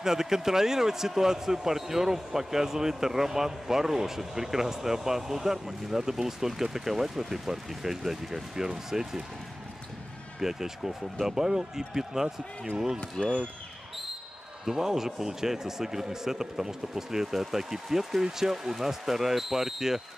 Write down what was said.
Надо контролировать ситуацию партнеру, показывает Роман Порошин. Прекрасный обманный удар. Не надо было столько атаковать в этой партии Хачдади, как в первом сете. 5 очков он добавил и 15 у него за 2 уже получается сыгранных сета, потому что после этой атаки Петковича у нас вторая партия.